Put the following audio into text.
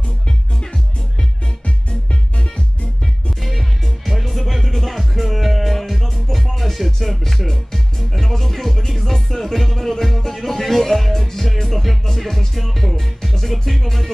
Moi drodzy, powiem tylko tak, no pochwalę się czymś. Na początku nikt z nas tego numeru tak naprawdę nie lubił. Dzisiaj jest to hymn naszego Fresh Campu, naszego teamu.